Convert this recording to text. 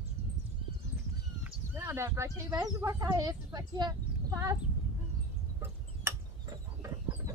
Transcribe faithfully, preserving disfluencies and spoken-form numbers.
Não, né? Pra quem mexe uma carreta, isso aqui é fácil.